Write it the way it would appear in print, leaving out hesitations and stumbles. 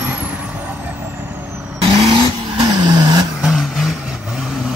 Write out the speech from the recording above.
(no speech)